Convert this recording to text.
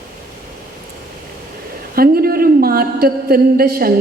അങ്ങനെ ഒരു മാറ്റത്തിന്റെ.